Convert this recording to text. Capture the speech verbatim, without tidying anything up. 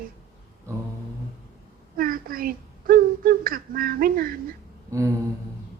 อ๋อ มาไปเพิ่งเพิ่งกลับมาไม่นานนะ อืม